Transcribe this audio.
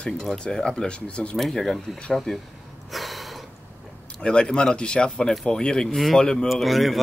Trinken kurz, ablöschen, sonst schmecke ich ja gar nicht, wie scharf die ist. Ja, weil immer noch die Schärfe von der vorherigen volle Möhre.